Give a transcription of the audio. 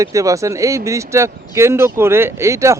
দেখতে পাচ্ছেন এই ব্রিজটা কেন্দ্র করে এইটা।